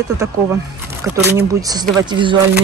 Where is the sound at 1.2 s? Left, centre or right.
Centre.